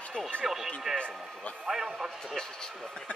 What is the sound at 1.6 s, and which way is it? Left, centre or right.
Speech, centre.